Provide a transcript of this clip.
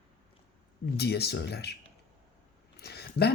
Diye söyler. Ben